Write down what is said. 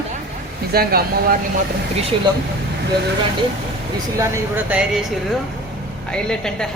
నిజంగా అమ్మవారిని మాత్రం త్రిశూలం ఇదిగో చూడండి, త్రిశూలాన్ని కూడా తయారు చేసిర్రు. హైలైట్ అంటే.